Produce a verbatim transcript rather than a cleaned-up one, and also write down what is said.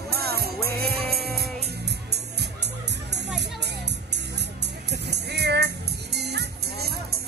My way. Here.